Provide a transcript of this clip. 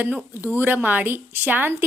ದೂರ ಮಾಡಿ ಶಾಂತಿ.